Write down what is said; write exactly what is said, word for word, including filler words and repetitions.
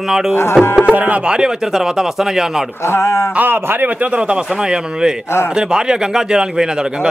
అన్నాడు. సరే నా భార్య వచ్చిన తర్వాత వస్తానయ్యా అన్నాడు. ఆ భార్య వచ్చిన తర్వాత వస్తానయ్యా అన్నాడు. అతని భార్య గంగా జలానికి పోయినాడు. గంగా.